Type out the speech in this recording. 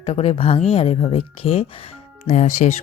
একটা করে ভাঙি আর এভাবে খেয়ে শেষ।